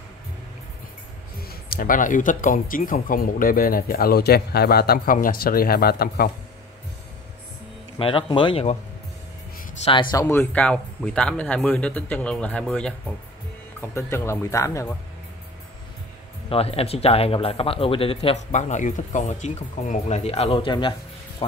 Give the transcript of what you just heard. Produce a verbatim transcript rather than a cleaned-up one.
Này, bác nào yêu thích con chín không không một đê bê này thì alo cho em hai ba tám không nha, series hai ba tám không. Máy rất mới nha con. Size sáu mươi, cao mười tám đến hai mươi, nếu tính chân luôn là hai mươi nha, còn không tính chân là mười tám nha con. Rồi em xin chào, hẹn gặp lại các bác ở video tiếp theo. Bác nào yêu thích con chín không không một này thì alo cho em nha.